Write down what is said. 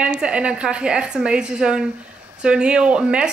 En dan krijg je echt een beetje zo'n heel mes.